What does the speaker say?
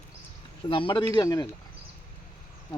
പക്ഷെ നമ്മുടെ രീതി അങ്ങനെയല്ല.